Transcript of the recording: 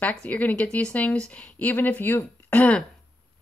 That you're going to get these things, even if you